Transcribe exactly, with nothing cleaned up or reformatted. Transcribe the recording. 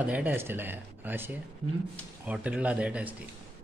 അതേ ടേസ്റ്റ് അല്ലേ റാശി? ഹോട്ടലുള്ള അതേ ടേസ്റ്റ്.